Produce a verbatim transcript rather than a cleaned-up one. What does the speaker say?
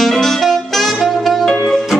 (no speech)